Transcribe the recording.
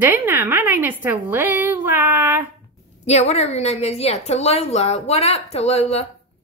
Do not. My name is Tallulah. Yeah, whatever your name is. Yeah, Tallulah. What up, Tallulah?